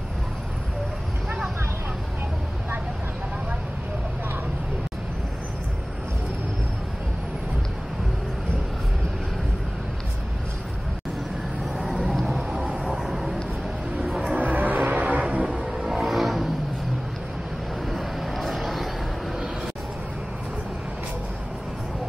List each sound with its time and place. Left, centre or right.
12.2 s a sound: centre
14.3 s music: right
15.6 s music: centre
17.8 s vehicle: centre